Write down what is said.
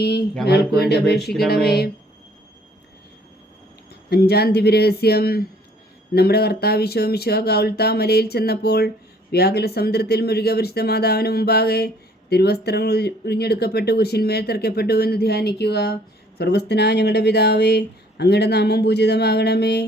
ഞങ്ങൾക്ക് വേണ്ടി അപേക്ഷിക്കണമേ. അഞ്ചാം ദിവ്യരഹസ്യം. നമ്മുടെ കർത്താവ് ഈശോ മിശിഹാ ഗാഗുൽത്താ മലയിൽ ചെന്നപ്പോൾ വ്യാകുല സമുദ്രത്തിൽ മുഴുകിയ പരിശുദ്ധ മാതാവിന് മുമ്പാകെ തിരുവസ്ത്രങ്ങൾ ഉരിഞ്ഞെടുക്കപ്പെട്ട് കുരിശിന്മേൽ തറയ്ക്കപ്പെട്ടു എന്ന് ധ്യാനിക്കുക. സ്വർഗസ്ഥനായ ഞങ്ങളുടെ പിതാവേ, അങ്ങയുടെ നാമം പൂജിതമാകണമേ.